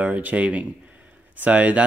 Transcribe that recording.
Achieving. So